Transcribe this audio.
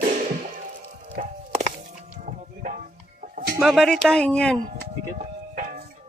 Babaritahin yan. Pikit.